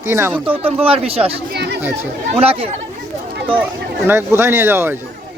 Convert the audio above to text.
কি নাম? শ্রীযুক্ত উত্তম কুমার বিশ্বাস। আচ্ছা। ওনাকে তো ওনাকে কোথায় নিয়ে যাওয়া হয়েছে?